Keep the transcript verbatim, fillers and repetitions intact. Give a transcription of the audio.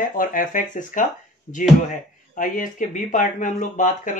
और F x इसका zero है। आइए इसके बी पार्ट में हम लोग बात कर।